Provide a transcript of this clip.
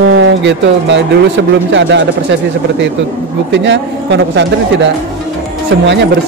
gitu. Nah, dulu sebelumnya ada persepsi seperti itu. Buktinya pondok pesantren tidak semuanya bersih.